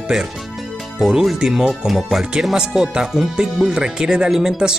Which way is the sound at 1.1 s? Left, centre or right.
Centre.